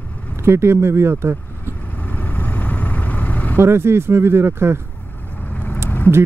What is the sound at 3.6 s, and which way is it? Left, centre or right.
Speech, right.